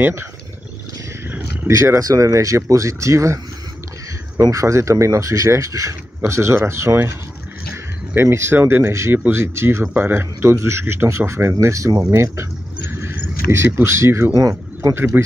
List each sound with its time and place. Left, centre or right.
0.0 s speech: right
1.2 s a sound: right
1.7 s speech: right
4.4 s speech: right
12.0 s a sound: right
13.5 s speech: right